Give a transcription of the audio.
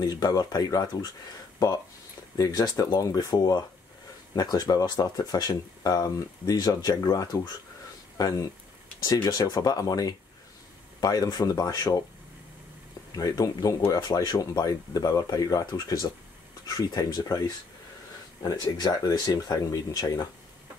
These Bauer pike rattles, but they existed long before Nicholas Bauer started fishing. These are jig rattles, and save yourself a bit of money, buy them from the bass shop. Right, don't go to a fly shop and buy the Bauer pike rattles, because they're 3 times the price, and it's exactly the same thing made in China.